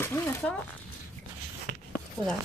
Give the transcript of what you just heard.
Non sono, scusate.